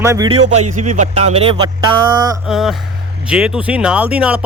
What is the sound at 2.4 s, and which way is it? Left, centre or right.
Speech, centre.